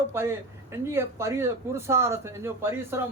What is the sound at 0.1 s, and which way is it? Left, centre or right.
Speech, centre.